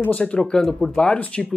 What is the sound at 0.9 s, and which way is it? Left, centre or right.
Speech, left.